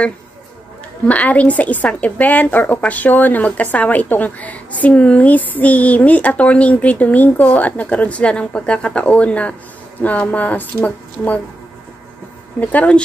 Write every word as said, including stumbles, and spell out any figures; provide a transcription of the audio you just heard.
Maaring sa isang event or okasyon na magkasama itong si Miss si Miss Attorney Ingrid Domingo at nagkaroon sila ng pagkakataon na uh, mas mag, mag nagkaroon.